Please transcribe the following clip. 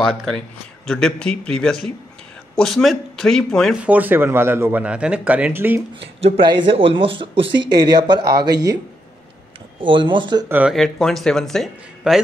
बात करें जो डिप थी प्रीवियसली, उसमें 3.47 वाला लो बनाया था, यानी करेंटली जो प्राइस है ऑलमोस्ट उसी एरिया पर आ गई है, ऑलमोस्ट 8.7 से प्राइस।